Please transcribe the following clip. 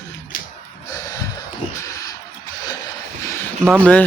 Mamy.